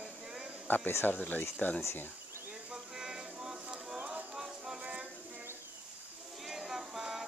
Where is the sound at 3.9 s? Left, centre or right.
Right.